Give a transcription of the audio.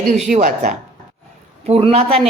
दिवशी वाचा. पूर्णाचा.